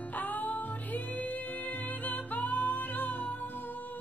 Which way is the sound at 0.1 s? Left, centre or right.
Left.